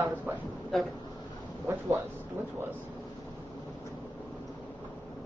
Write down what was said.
This question. Okay. Which was?